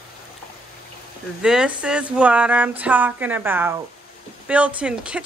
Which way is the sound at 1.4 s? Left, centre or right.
Centre.